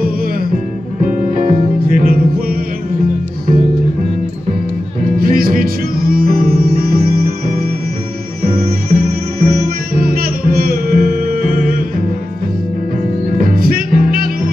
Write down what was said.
In other words, please be true. In other words, in other